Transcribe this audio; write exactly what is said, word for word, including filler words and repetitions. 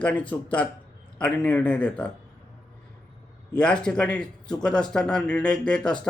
ठिकाणी चुकतात आणि निर्णय देतात. याच ठिकाणी चुकत असताना, निर्णय देत असताना.